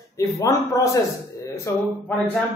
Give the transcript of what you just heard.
If one process, so for example,